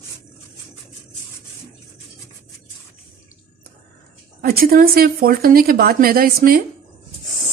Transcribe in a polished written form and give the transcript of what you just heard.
अच्छी तरह से फोल्ड करने के बाद मैदा इसमें।